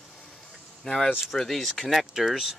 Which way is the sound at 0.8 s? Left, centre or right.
Centre.